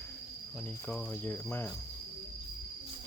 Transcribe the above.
วันนี้ก็เยอะมาก